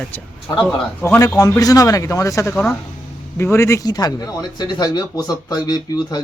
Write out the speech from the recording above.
আচ্ছা, ছটা ভাড়া আছে। ওখানে কম্পিটিশন হবে নাকি তোমাদের সাথে কোনো? বিপরীতে কি থাকবে? এখানে অনেক সেটই থাকবে, প্রসাদ থাকবে, পিউ থাকবে।